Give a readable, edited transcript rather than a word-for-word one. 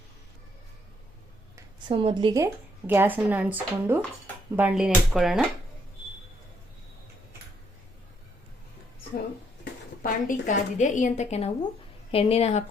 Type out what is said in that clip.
So ಮೊದಲಿಗೆ ಗ್ಯಾಸನ್ನು ಅಂಟಿಸ್ಕೊಂಡು ಬಾಣಲಿನ ಇಟ್ಕೊಳ್ಳೋಣ. ಸೊ ಬಾಣಲಿ ಕಾದಿದೆ. ಈ ಹಂತಕ್ಕೆ ನಾವು ಎಣ್ಣೆನ.